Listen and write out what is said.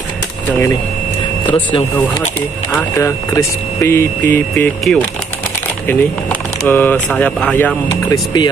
Yang ini. Terus yang bawah lagi ada crispy BBQ. Ini sayap ayam crispy.